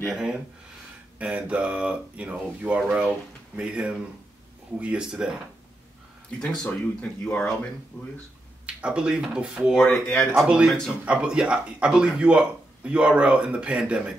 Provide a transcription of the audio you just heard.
Hand, and you know, URL made him who he is today. You think so? You think URL made him who he is? I believe before. Or it added to momentum. I believe URL in the pandemic.